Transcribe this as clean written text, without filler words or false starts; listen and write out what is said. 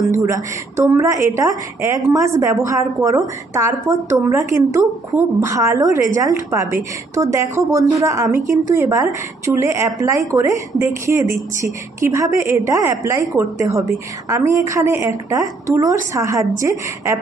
বন্ধুরা, তোমরা এটা এক মাস ব্যবহার করো, তারপর তোমরা কিন্তু খুব ভালো রেজাল্ট পাবে। তো দেখো বন্ধুরা, আমি কিন্তু এবার চুলে অ্যাপ্লাই করে দেখিয়ে দিচ্ছি কিভাবে এটা অ্যাপ্লাই করতে হবে। আমি এখানে একটা তুলোর সাহায্যে।